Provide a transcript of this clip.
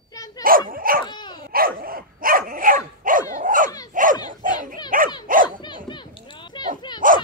Fram, fram, fram. Fram, fram, fram, fram, fram, fram, fram.